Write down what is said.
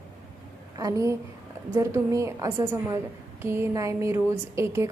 आणि जर तुम्ही असं समज की नाही, मी रोज एक एक.